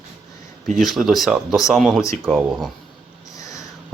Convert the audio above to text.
Підійшли до самого цікавого.